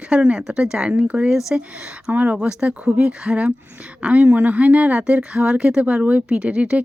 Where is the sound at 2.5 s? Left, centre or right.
Right.